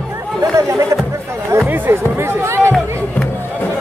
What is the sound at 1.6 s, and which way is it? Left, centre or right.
Music, right.